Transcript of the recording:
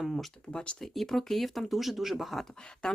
Можете побачити. І про Київ там дуже-дуже багато. Там.